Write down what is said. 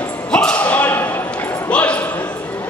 Hot.